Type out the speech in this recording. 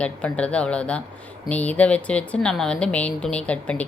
Cut பண்ணுறது அவ்வளோதான். நீ இதை வச்சு வச்சு நம்ம வந்து மெயின் துணி கட் பண்ணி.